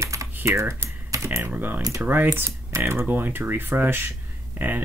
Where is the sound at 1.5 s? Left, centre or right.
Right.